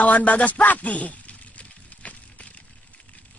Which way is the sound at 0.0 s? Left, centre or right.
Left.